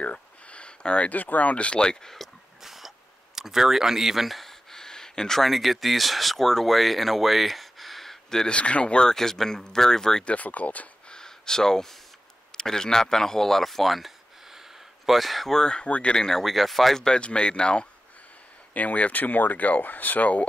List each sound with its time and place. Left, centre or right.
0.0 s a sound: left
1.1 s speech: left; by 2.1 s centre
2.6 s a sound: centre
3.3 s speech: centre
8.5 s speech: left
10.2 s speech: left
11.1 s a sound: centre
12.5 s speech: centre
15.5 s speech: centre
16.2 s speech: centre
17.0 s speech: centre
18.7 s speech: left